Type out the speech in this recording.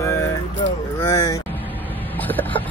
Man.